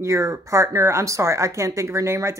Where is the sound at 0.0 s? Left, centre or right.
Right.